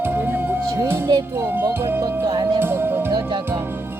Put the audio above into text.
주인에도 먹을 것도 안 해 먹고 여자가.